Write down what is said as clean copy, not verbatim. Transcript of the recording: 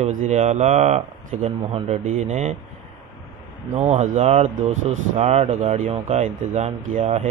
वज़ीर आला जगन मोहन रेड्डी ने 9,260 गाड़ियों का इंतज़ाम किया है।